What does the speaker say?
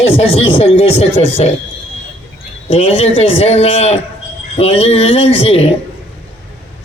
यासाठी संघर्ष करतायत. राज्यकर्त्यांना माझी विनंती आहे.